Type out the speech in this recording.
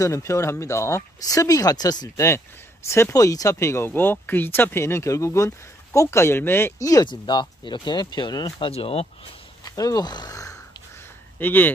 저는 표현합니다. 습이 갇혔을 때 세포 2차 피해가 오고 그 2차 피해는 결국은 꽃과 열매에 이어진다. 이렇게 표현을 하죠. 그리고 이게.